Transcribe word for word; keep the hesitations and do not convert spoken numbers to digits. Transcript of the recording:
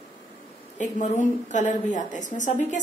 एक maroon colour भी आता है इसमें। सभी के।